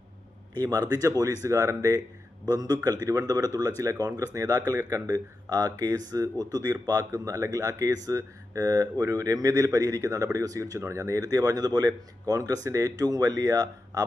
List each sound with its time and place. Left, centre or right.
0.5 s a man's voice: right